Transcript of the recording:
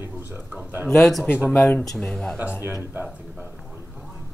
Cables that have gone down. Loads of people moaned to me about that. That's the only bad thing about it, really.